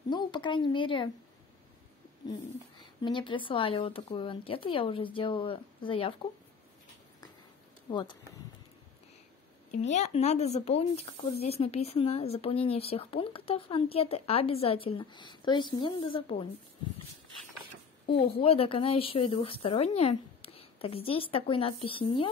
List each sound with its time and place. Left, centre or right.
0.1 s speech: centre
3.0 s speech: centre
7.9 s speech: centre
9.7 s speech: left
18.0 s speech: left